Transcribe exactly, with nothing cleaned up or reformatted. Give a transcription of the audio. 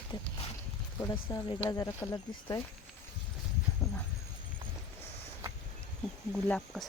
थोडासा वेगळा जरा कलर दिसतोय बघा. गुलाब कसा.